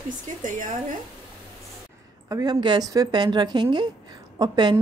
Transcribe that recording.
पिस के तैयार है। अभी हम गैस पे पैन रखेंगे और पैन।